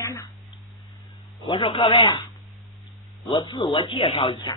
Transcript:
我说各位啊，我自我介绍一下。